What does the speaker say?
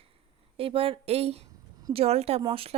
এবার এই জলটা মশলা।